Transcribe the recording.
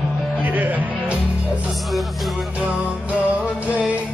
As I slip through another day.